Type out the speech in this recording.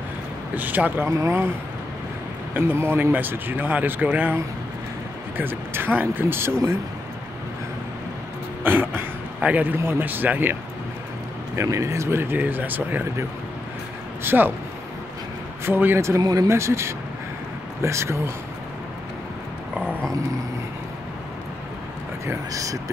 This is Chocolate Amon-Ra in the morning message. You know how this go down? Because it's time consuming. I gotta do the morning message out here. I mean, it is what it is. That's what I gotta do. So, before we get into the morning message, let's go. I can't sit there.